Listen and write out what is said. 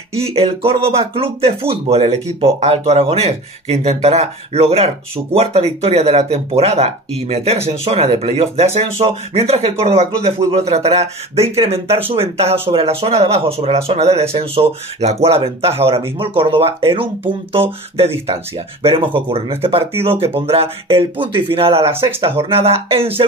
Y el Córdoba Club de Fútbol, el equipo alto aragonés, que intentará lograr su cuarta victoria de la temporada y meterse en zona de playoff de ascenso, mientras que el Córdoba Club de Fútbol tratará de incrementar su ventaja sobre la zona de abajo, sobre la zona de descenso, la cual aventaja ahora mismo el Córdoba en un punto de distancia. Veremos qué ocurre en este partido que pondrá el punto y final a la sexta jornada en